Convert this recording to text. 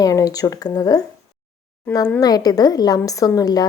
ഒഴിച്ചു കൊടുക്കുന്നത്. നന്നായിട്ടിത് ലംസ് ഒന്നുമില്ല.